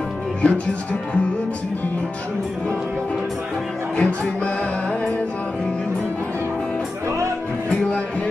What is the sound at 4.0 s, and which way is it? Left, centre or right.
Music, left.